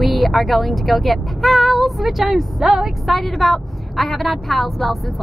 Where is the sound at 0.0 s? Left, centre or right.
Centre.